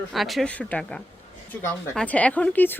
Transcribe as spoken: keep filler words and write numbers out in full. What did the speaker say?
আঠেরোশো টাকা। কিছু গাউন। আচ্ছা, এখন কিছু।